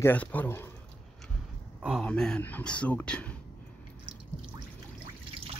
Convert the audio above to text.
Gas puddle. Oh man, I'm soaked.